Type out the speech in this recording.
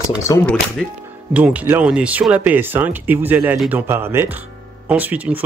Ça ensemble, regardez. Donc là, on est sur la PS5 et vous allez aller dans paramètres. Ensuite, une fois